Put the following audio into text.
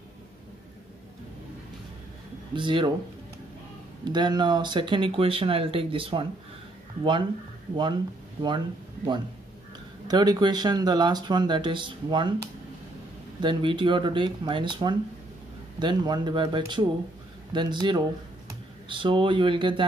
0. Then second equation, I'll take this one, 1 1 1 1. Third equation, the last one, that is 1, then V2 you have to take minus 1, then 1 divided by 2, then 0. So you will get the